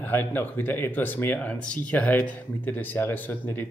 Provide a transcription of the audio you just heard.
Erhalten auch wieder etwas mehr an Sicherheit. Mitte des Jahres sollten ja die